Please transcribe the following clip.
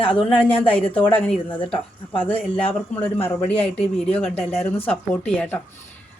അതുകൊണ്ടാണ് ഞാൻ ധൈര്യത്തോടെ അങ്ങനെ ഇരുന്നത് കേട്ടോ. അപ്പോൾ അത് എല്ലാവർക്കുമുള്ളൊരു മറുപടിയായിട്ട് ഈ വീഡിയോ കണ്ട് എല്ലാവരും ഒന്ന് സപ്പോർട്ട് ചെയ്യാം കേട്ടോ.